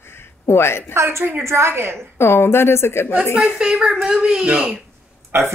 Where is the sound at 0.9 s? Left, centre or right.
Right.